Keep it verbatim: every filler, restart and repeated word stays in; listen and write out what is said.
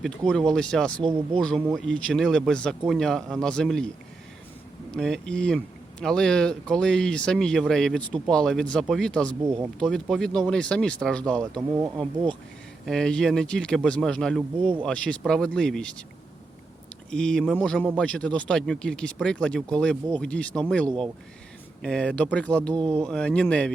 Підкорювалися Слову Божому і чинили беззаконня на землі. Е, І, але коли і самі євреї відступали від заповіта з Богом, то відповідно вони й самі страждали. Тому Бог е, є не тільки безмежна любов, а ще й справедливість. І ми можемо бачити достатню кількість прикладів, коли Бог дійсно милував. Е, До прикладу, е, Ніневію.